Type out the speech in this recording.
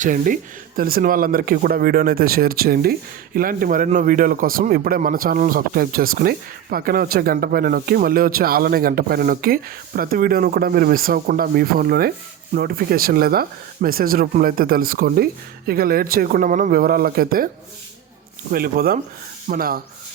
చేయండి. తెలిసిన వాళ్ళందరికీ కూడా వీడియోని అయితే షేర్ చేయండి. ఇలాంటి మరెన్నో వీడియోల కోసం ఇప్పుడే మన ఛానల్ సబ్స్క్రైబ్ చేసుకుని పక్కనే వచ్చే గంట పైన నొక్కి, మళ్ళీ వచ్చే ఆల్ అనే గంట పైన నొక్కి ప్రతి వీడియోను కూడా మీరు మిస్ అవ్వకుండా మీ ఫోన్లోనే నోటిఫికేషన్ లేదా మెసేజ్ రూపంలో అయితే తెలుసుకోండి. ఇక లేట్ చేయకుండా మనం వివరాలకైతే వెళ్ళిపోదాం. మన